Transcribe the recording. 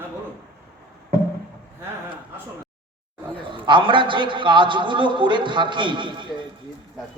আমরা যে কাজগুলো করে থাকি।